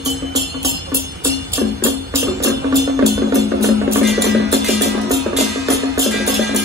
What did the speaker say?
(no speech)